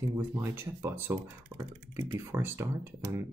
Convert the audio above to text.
With my chatbot. So before I start,